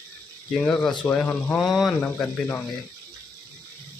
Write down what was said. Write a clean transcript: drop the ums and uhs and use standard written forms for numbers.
กินกับข้าวสวยฮ้อนๆ นำกันพี่น้องเอ้ย